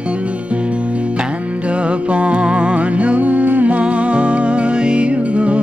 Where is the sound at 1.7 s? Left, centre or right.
Right.